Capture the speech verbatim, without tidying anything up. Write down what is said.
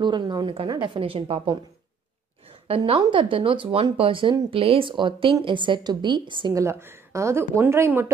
Plural நவுனுக்கான definition பார்ப்போம். A noun that denotes one person, place or thing is said to be singular. அதாவது ஒன்றை மட்டும்.